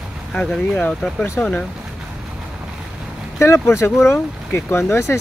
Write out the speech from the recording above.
agredir a otra persona, tenlo por seguro que cuando ese